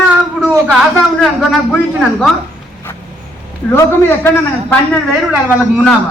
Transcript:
ఇప్పుడు ఒక ఆశ ఉంది అనుకో, నాకు భూమి ఇచ్చింది అనుకో, లోకం మీద ఎక్కడన్నా 12,000 ఉండాలి వాళ్ళకి మునాభా.